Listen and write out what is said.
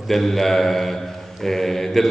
Del